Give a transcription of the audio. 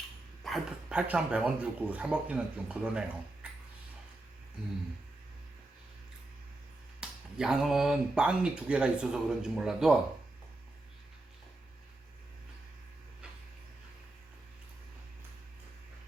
8,100원 주고 사 먹기는 좀 그러네요. 양은 빵이 두 개가 있어서 그런지 몰라도.